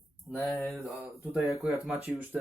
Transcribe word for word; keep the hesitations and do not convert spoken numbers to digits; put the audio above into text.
E, a tutaj akurat macie już te.